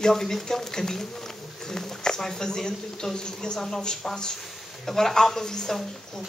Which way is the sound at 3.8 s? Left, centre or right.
Left.